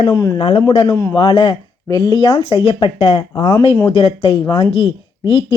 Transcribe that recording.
நலமுடனும் வாழ வெள்ளியால் செய்யப்பட்ட ஆமை மோதிரத்தை வாங்கி வீட்டில்.